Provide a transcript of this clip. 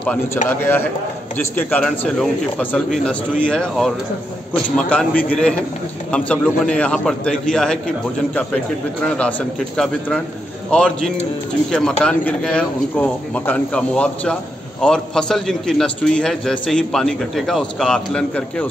पानी चला गया है, जिसके कारण से लोगों की फसल भी नष्ट हुई है और कुछ मकान भी गिरे हैं। हम सब लोगों ने यहाँ पर तय किया है कि भोजन का पैकेट वितरण, राशन किट का वितरण और जिनके मकान गिर गए हैं उनको मकान का मुआवजा और फसल जिनकी नष्ट हुई है जैसे ही पानी घटेगा उसका आकलन करके।